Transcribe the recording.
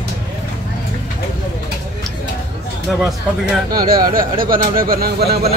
இந்த பாஸ் பார்த்துங்க. அப்படியே அப்படியே அப்படியே பாருங்க, அப்படியே பாருங்க, பாருங்க, பாருங்க.